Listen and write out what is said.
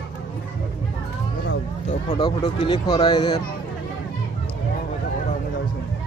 तो photo photo click हो रहा है इधर।